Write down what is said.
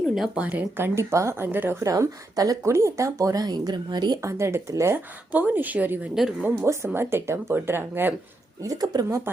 வேணும்னா பாரு, கண்டிப்பா அந்த ரகுராம் தலை குனியத்தான் போறாங்கிற மாதிரி அந்த இடத்துல புவனேஸ்வரி வந்து ரொம்ப மோசமா திட்டம் போடுறாங்க. இதுக்கப்புறமா.